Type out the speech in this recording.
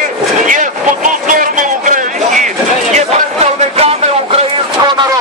Є по ту сторону України, є представниками українського народу.